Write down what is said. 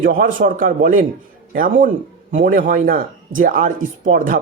জহর সরকার বলেন, এমন মনে হয় না যে আর স্পর্ধা।